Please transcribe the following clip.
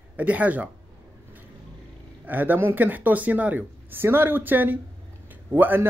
هذه حاجة، هذا ممكن نحطوه السيناريو. السيناريو الثاني هو ان.